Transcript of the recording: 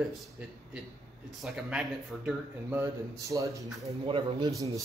It's like a magnet for dirt and mud and sludge and whatever lives in the